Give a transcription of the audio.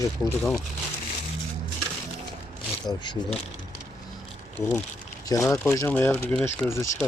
Kurduk ama. Evet abi, şurada. Dolum. Kenara koyacağım, eğer bir güneş gözlüğü çıkar.